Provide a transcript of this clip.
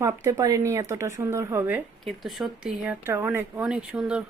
ভাবতে পারিনি এতটা সুন্দর হবে, কিন্তু সত্যি হেয়ারটা অনেক অনেক সুন্দর।